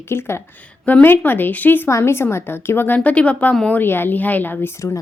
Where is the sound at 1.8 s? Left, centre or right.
Left.